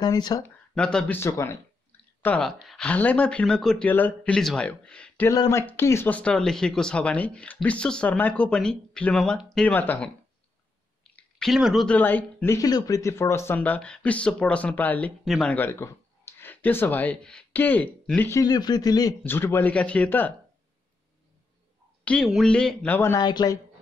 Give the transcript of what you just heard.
छ न त विश्वको नै। तर हालैमा फिल्मको ट्रेलर रिलिज भयो। ट्रेलरमा के स्पष्ट लेखिएको छ भने विश्व शर्माको पनि फिल्ममा निर्माता हुन्। फिल्म रुद्रलाई निखिल उप्रेती प्रोडक्सन र विश्व प्रोडक्सन प्रणालीले निर्माण गरेको हो। त्यसो भए के निखिल उप्रेतीले झुट बोलेका थिए त? के उनले नवनायकलाई?